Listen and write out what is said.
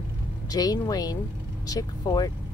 Jane Wayne, Chick Fort,